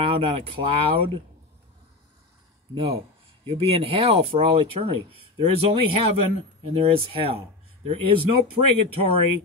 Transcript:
On a cloud? No. You'll be in hell for all eternity. There is only heaven and there is hell. There is no purgatory.